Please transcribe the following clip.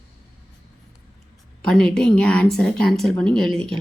பண்ணிவிட்டு இங்கே ஆன்சரை கேன்சல் பண்ணி இங்கே எழுதிக்கலாம்.